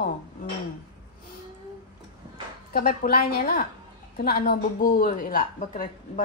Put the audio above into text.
Ka bai pulai nya ila. Kena anu bubu ila ba.